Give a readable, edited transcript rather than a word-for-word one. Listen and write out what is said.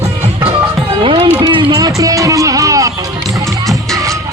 ఓం శ్రీ మాత్రే నమః.